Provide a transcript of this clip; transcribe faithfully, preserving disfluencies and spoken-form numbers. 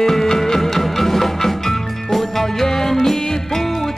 葡萄园里葡。